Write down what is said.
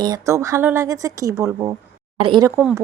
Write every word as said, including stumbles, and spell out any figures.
এত ভালো লাগে যে কি বলবো। আর এরকম।